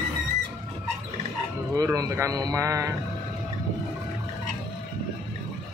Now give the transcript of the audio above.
Luhur tekan omah.